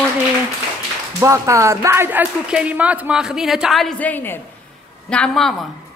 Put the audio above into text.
بقر. بعد اكو كلمات ماخذينها. تعالي زينب. نعم ماما.